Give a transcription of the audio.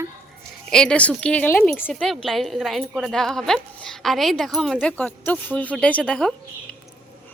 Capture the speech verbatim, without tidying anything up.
এটা শুকিয়ে গেলে মিক্সিতে গ্রাইন্ড করে দেওয়া হবে। আর এই দেখো আমাদের কত ফুল ফুটেছে দেখো।